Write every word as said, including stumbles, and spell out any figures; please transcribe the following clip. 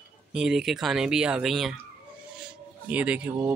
ये देखे खाने भी आ गई हैं। ये देखे वो।